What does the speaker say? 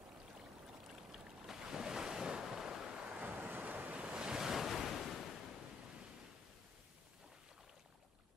(no speech)